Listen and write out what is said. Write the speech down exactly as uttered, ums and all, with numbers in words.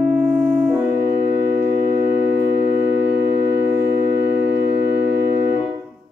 (no speech)